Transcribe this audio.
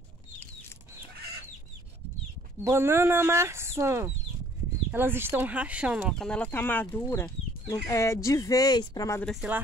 Banana maçã. Elas estão rachando, ó. Quando ela tá madura, de vez pra amadurecer, ela